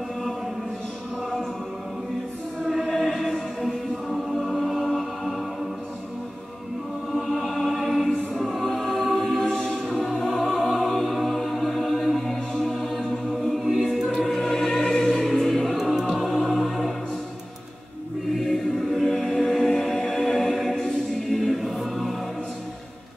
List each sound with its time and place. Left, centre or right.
2.9 s chant: centre
4.1 s choir: centre
7.2 s music: centre
18.3 s music: centre
21.3 s choir: centre